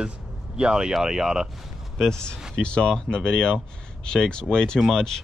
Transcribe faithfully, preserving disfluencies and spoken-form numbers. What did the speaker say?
Yada, yada, yada. This, if you saw in the video, shakes way too much.